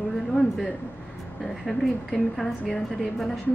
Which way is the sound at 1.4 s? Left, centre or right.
Centre.